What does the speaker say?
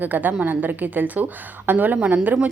కదా, మనందరికీ తెలుసు. అందువల్ల మనందరము.